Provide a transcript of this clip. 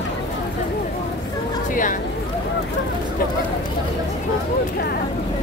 去啊。